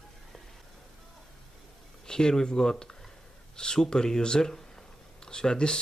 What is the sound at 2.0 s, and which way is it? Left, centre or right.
Speech, centre.